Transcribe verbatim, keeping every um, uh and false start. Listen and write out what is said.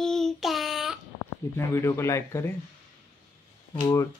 इतने वीडियो को लाइक करें और।